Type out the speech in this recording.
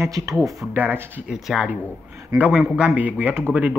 Kituufu ddala kiki ekyaliwo? Nga bwe nkugambye, gwe yatugoberedde.